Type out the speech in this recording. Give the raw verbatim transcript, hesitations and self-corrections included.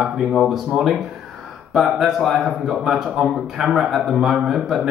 Marketing all this morning. But that's why I haven't got much on camera at the moment. But